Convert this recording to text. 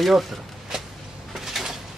Hay otro.